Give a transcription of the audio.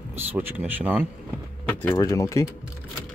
Switch ignition on with the original key.